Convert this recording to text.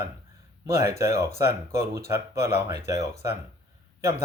เมื่อหายใจออกสั้นก็รู้ชัดว่าเราหายใจออกสั้น ย่อม